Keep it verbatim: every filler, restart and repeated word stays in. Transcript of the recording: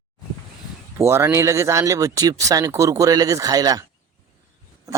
पोरांनी लगेच आणले चिप्स आणि कुरकुरे लगेच खायला. आता.